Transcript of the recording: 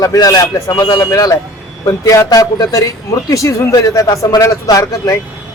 मिळाला आहे, आपल्या समाजाला मिळाला आहे, पण ते आता कुठेतरी मृत्यूशी झुंज देत आहेत असं म्हणायला सुद्धा हरकत नाही.